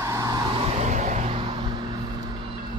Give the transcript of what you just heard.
(no speech)